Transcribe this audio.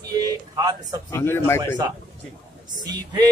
ये खाद सब्सिडी का पैसा सीधे।